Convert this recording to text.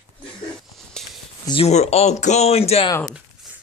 You were all going down.